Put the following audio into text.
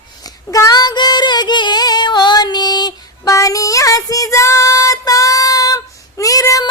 घागर घेवोनी पाण्यासी जाता.